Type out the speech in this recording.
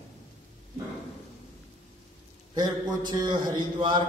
फिर कुछ हरिद्वार।